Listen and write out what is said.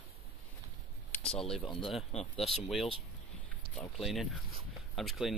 So I'll leave it on there. Oh, there's some wheels that I'm cleaning. I'm just cleaning.